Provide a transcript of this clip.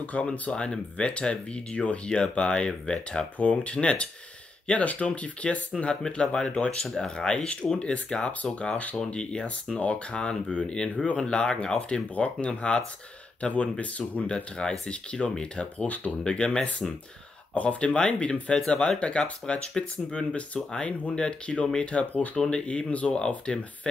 Willkommen zu einem Wettervideo hier bei wetter.net. Ja, das Sturmtief Kirsten hat mittlerweile Deutschland erreicht und es gab sogar schon die ersten Orkanböen. In den höheren Lagen auf dem Brocken im Harz, da wurden bis zu 130 Kilometer pro Stunde gemessen. Auch auf dem Weinbiet im Pfälzerwald, da gab es bereits Spitzenböen bis zu 100 Kilometer pro Stunde, ebenso auf dem